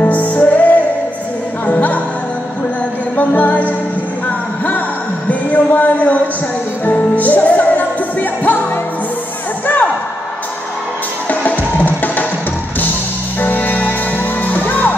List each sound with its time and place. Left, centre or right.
0.0 s music: left
3.2 s music: left
5.3 s a sound: left
6.9 s music: left
11.2 s music: left
13.4 s music: left